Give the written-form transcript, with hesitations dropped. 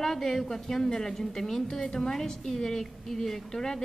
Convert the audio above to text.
De Educación del Ayuntamiento de Tomares y directora.